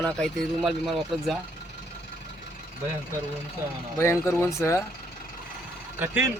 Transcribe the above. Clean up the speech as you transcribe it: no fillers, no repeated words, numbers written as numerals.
काहीतरी रुमाल बिमाल वापरत जा. भयंकर उंच म्हणा. भयंकर उंच. कठीण.